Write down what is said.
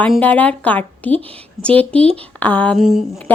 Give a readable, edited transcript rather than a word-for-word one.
Wanderer কার্ডটি, যেটি।